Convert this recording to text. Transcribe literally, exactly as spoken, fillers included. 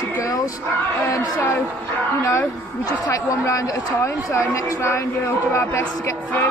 Girls. Um, so, you know, we just take one round at a time. So next round we'll do our best to get through.